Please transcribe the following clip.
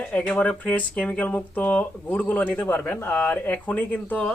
একেবারে fresh chemical মুক্ত গুড়গুলো নিতে পারবেন। আর এখনই কিন্তু